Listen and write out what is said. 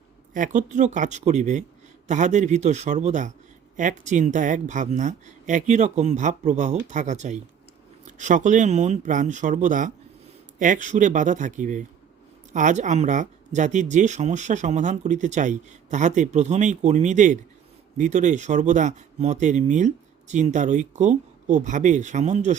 একত্র কাজ করিবে, তাহাদের ভিতর সর্বদা এক চিন্তা, এক ভাবনা, একই রকম ভাব প্রবাহ থাকা চাই। সকলের মন প্রাণ সর্বদা এক সুরে বাঁধা থাকিবে। আজ আমরা জাতির যে সমস্যা সমাধান করিতে চাই, তাহাতে প্রথমেই কর্মীদের ভিতরে সর্বদা মতের মিল, চিন্তার ঐক্য ও ভাবের সামঞ্জস্য।